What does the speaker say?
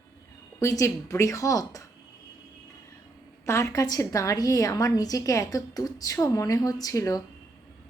ওই যে বৃহৎ, তার কাছে দাঁড়িয়ে আমার নিজেকে এত তুচ্ছ মনে হচ্ছিল।